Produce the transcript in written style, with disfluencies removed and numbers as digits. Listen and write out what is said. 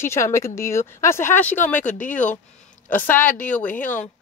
She trying to make a deal. I said, how's she gonna make a deal, a side deal with him?